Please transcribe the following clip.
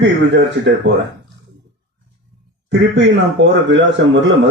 விசாரிச்சுட்டே போகிறேன். திருப்பி நான் போகிற விலாசம் வரல.